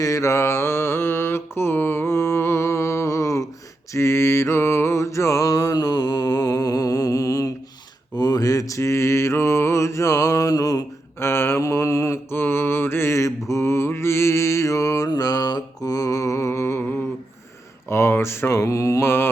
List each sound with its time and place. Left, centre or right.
0.0 s mantra: left
3.9 s music: left
8.1 s mantra: left
11.2 s mantra: left
15.1 s mantra: left
17.8 s mantra: left